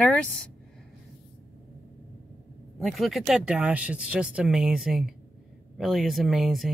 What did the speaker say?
Like, look at that dash. It's just amazing. Really is amazing.